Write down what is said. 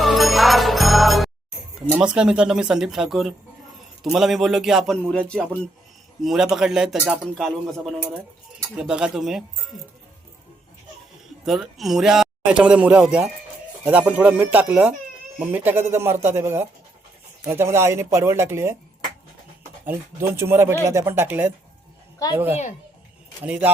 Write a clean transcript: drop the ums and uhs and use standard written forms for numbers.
नमस्कार मित्रांनो, मी संदीप ठाकूर. तुम्हाला मी बोललो की आपण मुऱ्या पकडल्या आहेत, त्याच्या आपण कालवण कसं बनवणार आहे ते बघा तुम्ही. तर मुऱ्या याच्यामध्ये मुऱ्या होत्या, त्यात आपण थोडं मीठ टाकलं. मग मीठ टाकलं तर मरतात हे बघा. याच्यामध्ये आईने पडवळ टाकली आहे आणि दोन चुमरा भेटल्या, त्या पण टाकल्या आहेत हे बघा. आणि इथं.